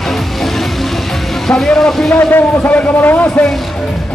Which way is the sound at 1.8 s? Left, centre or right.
Centre.